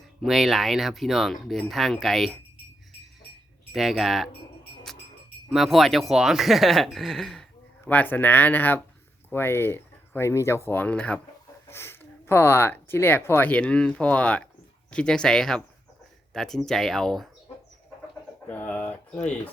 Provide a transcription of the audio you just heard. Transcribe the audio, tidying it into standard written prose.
เมื่อยหลายนะครับ พี่น้องเดินทางไกล แต่ก็มาพ่อเจ้าของ วาสนานะครับ ค่อยมีเจ้าของนะครับ พ่อที่แรกพ่อเห็นพ่อคิดจังไสครับ ตัดสินใจเอา ก็เคย